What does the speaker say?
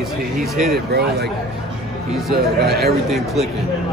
He's hit it, bro. Like, he's got everything clicking.